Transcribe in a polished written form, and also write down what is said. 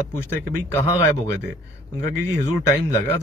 पूछता है कि भाई कहाँ गायब हो गए थे? उनका कि जी हुजूर टाइम लगा।